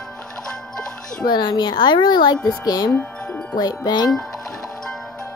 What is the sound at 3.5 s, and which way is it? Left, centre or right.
Wind chime, left.